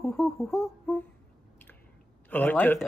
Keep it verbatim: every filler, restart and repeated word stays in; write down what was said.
I like, I like that.